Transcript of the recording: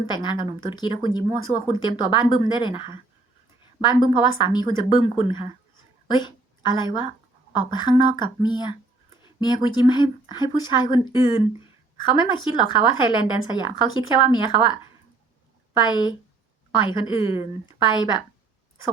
แต่งงานกับหนุ่มตุรกีแล้วคุณยิ้มมั่วซั่วคุณเตรียมตัวบ้านบึ้มได้เลยนะคะ บ้านบึ้มเพราะว่าสามีคุณจะบึ้มคุณค่ะ เอ้ย อะไรวะออกไปข้างนอกกับเมีย เมียกูยิ้มให้ผู้ชายคนอื่น เขาไม่มาคิดหรอกค่ะว่าไทยแลนด์แดนสยามเขาคิดแค่ว่าเมียเขาอะไปอ่อยคนอื่น ไปแบบ